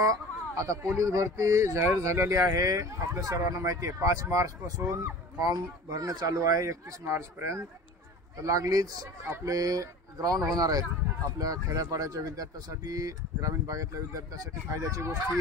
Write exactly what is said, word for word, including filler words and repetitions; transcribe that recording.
आता पोलीस भरती जाहीर झालेली आहे, आपल्या सर्वांना माहिती आहे. पाच मार्चपासून फॉर्म भरणं चालू आहे एकतीस मार्चपर्यंत. तर लागलीच आपले ग्राउंड होणार आहेत. आपल्या खेड्यापाड्याच्या विद्यार्थ्यासाठी, ग्रामीण भागातल्या विद्यार्थ्यासाठी फायद्याची गोष्टी.